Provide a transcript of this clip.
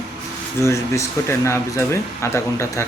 Juice biscuit না যাবে আধা ঘন্টা থাক।